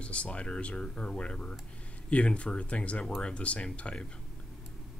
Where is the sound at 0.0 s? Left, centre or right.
Centre.